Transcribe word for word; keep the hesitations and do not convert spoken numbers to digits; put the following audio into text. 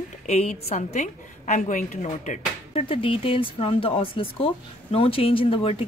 eight something. I'm going to note it. The details from the oscilloscope, no change in the vertical.